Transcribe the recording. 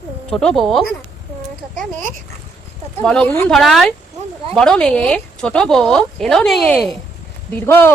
ছোট বউ। ছোট মেয়ে। বলো, উনুন ধরায় বড় মেয়ে, ছোট বউ এলো নেয়ে। দীর্ঘ।